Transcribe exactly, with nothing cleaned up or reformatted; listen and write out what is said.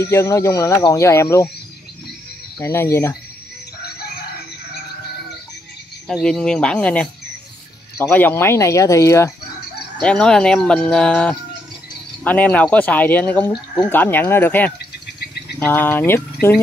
Chân nói chung là nó còn do em luôn. Này nó gì nè, nó ghi nguyên bản anh em. Còn cái dòng máy này thì để em nói anh em mình, anh em nào có xài thì anh cũng cũng cảm nhận nó được ha. À, nhất thứ.